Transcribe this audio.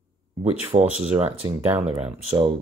which forces are acting down the ramp. So